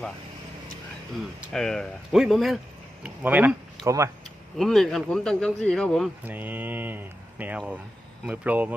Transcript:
อืม เออ อุ้ยบ่แม่น บ่แม่นนะขมอ่ะ ผมนี่คันผมตั้งจังซี่ครับผม นี่ครับผม มือโปร